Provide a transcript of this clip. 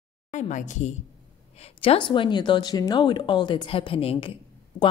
Hi, Makhi. Just when you thought you know it all that's happening.